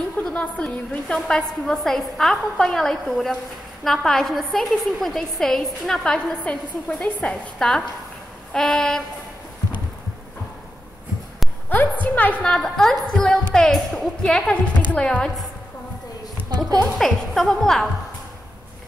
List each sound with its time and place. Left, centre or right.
0.2 s a woman's voice: centre
11.7 s a woman's voice: left
16.4 s a sound: right
17.0 s a woman's voice: centre